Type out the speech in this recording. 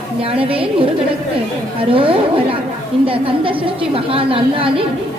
ஞானவேல் முருகனுக்கு அரோகரா. இந்த கந்த சஷ்டி மகா நன்னாளில்.